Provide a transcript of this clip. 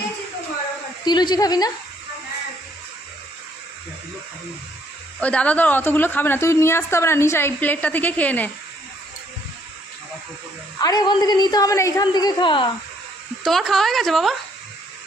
তুই লুচি খাবি না? ওই দাদা তোর অতগুলো খাবে না, তুই নিয়ে আসতে হবে না, নিশা এই প্লেটটা থেকে খেয়ে নে। আরে ওখান থেকে নিতে হবে না, এইখান থেকে খা। তোমার খাওয়া হয়ে গেছে বাবা?